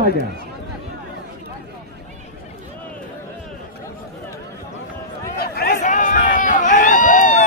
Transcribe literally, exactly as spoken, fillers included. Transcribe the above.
Ekan.